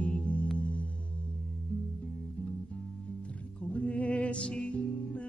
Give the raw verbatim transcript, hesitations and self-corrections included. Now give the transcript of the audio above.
Te recobré sin.